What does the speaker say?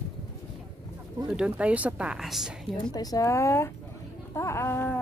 So, doon tayo sa taas. Yun tayo sa taas.